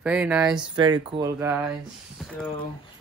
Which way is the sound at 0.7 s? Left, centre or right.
Centre.